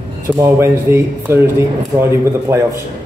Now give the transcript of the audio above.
Tomorrow, Wednesday, Thursday and Friday with the playoffs.